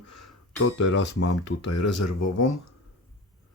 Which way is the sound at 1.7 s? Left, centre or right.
Left.